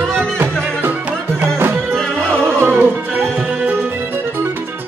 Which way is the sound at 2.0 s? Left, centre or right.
Centre.